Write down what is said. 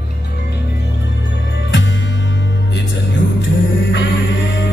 It's a new day.